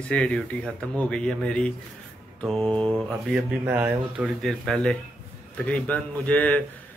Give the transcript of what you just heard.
से ड्यूटी ख़त्म हो गई है मेरी, तो अभी अभी मैं आया हूँ थोड़ी देर पहले। तकरीबन मुझे।